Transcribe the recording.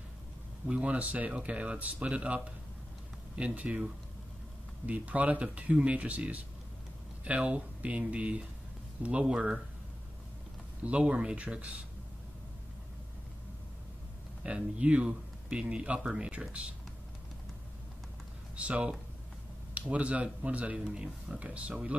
We want to say, okay, let's split it up into the product of two matrices, L being the lower matrix and U being the upper matrix. So what does that even mean? Okay, so we look